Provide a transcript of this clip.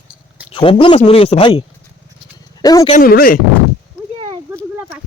সবগুলো মাছ মরে গেছে ভাই, এরকম কেন হলো রে? ওই যে কতগুলা।